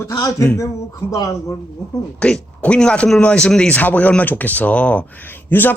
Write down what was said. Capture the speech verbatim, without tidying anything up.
다 할 텐데 뭐 금방 하는 걸 뭐. 그 고객님 같은 분만 있으면 이 사업하기 얼마나 좋겠어. 유사.